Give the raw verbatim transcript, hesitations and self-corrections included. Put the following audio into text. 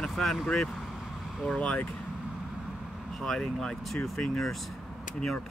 A fan grip or like hiding like two fingers in your.